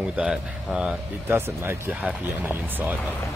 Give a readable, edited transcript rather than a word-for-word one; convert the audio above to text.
With that. It doesn't make you happy on the inside though.